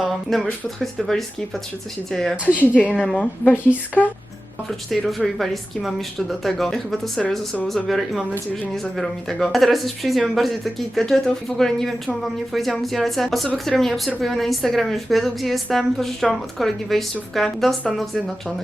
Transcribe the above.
Nemo już podchodzi do walizki i patrzy, co się dzieje. Co się dzieje, Nemo? Walizka? Oprócz tej różowej walizki mam jeszcze do tego. Ja chyba to serio ze sobą zabiorę i mam nadzieję, że nie zabiorą mi tego. A teraz już przejdziemy bardziej do takich gadżetów. I w ogóle nie wiem, czemu wam nie powiedziałam, gdzie lecę. Osoby, które mnie obserwują na Instagramie, już wiedzą, gdzie jestem. Pożyczyłam od kolegi wejściówkę do Stanów Zjednoczonych.